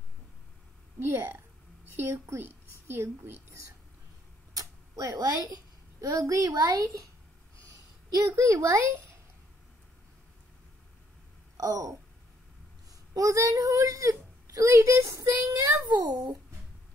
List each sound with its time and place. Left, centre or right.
0.9 s a woman's voice: right
4.6 s a woman's voice: right
6.5 s speech: right
7.6 s a sound: right
8.4 s a child's voice: right
11.5 s speech: right
13.1 s a woman's voice: right